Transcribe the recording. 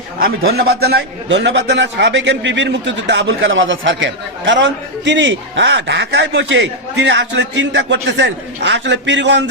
আমি ধন্যবাদ জানাই সাবেক এমপি বীর মুক্তিযোদ্ধা আবুল কালাম আজাদ স্যারকে, কারণ তিনি ঢাকায় বসে তিনি আসলে চিন্তা করতেছেন আসলে পীরগঞ্জ।